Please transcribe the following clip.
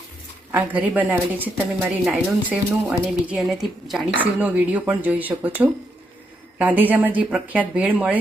આ ઘરે બનાવેલી છે. તમે મારી નાયલોન સેવનો અને બીજી એનાથી જાડી સેવનો વિડીયો પણ જોઈ શકો છો. રાંધેજામાં જે પ્રખ્યાત ભેળ મળે.